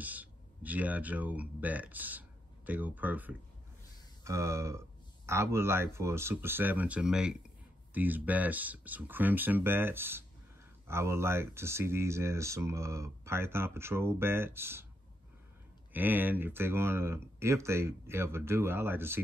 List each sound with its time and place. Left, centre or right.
0.0 s speech: centre
15.9 s speech: centre